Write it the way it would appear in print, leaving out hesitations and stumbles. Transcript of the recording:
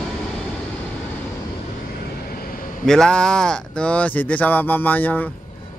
Mila, tuh Siti sama mamanya.